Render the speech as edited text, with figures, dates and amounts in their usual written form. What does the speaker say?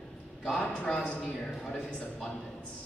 God draws near out of his abundance.